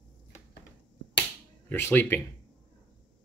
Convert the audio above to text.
You're sleeping.